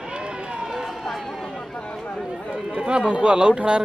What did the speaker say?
कितना भंकुआ लौ ठड़ा।